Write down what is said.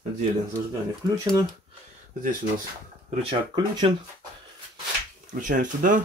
Одели, зажигание включено. Здесь у нас рычаг включен. Включаем сюда.